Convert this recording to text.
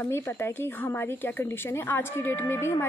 हमें पता है कि हमारी क्या कंडीशन है। आज की डेट में भी हमारी।